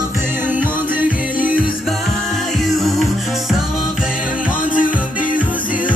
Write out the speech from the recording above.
Them want to get used by you. Some of them want to abuse you.